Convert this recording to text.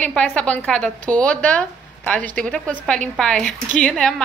Limpar essa bancada toda, tá? A gente tem muita coisa pra limpar aqui, né?